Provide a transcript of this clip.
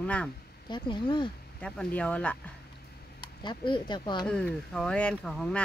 น้ำ จับหยังเนาะ จับอันเดียวละ จับอึเจ้าของ เออ เขาแล่นเข้าห้องน้